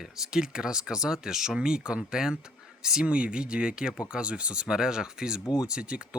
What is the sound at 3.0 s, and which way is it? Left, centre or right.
Speech, right.